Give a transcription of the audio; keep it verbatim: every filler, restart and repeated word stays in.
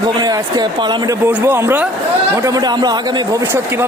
ভবনে আজকে পার্লামেন্টে বসবো আমরা। মোটামুটি আমরা আগামী ভবিষ্যৎ কীভাবে।